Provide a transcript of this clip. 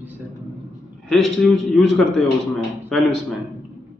Haste use करते हो उसमें, पेल्विस में।